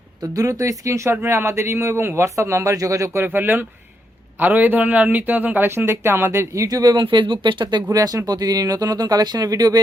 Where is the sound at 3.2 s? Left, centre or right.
Right.